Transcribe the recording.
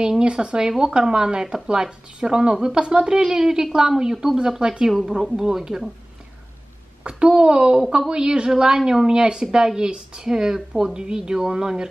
Не со своего кармана это платите. Все равно вы посмотрели рекламу, YouTube заплатил блогеру. У кого есть желание, у меня всегда есть под видео номер.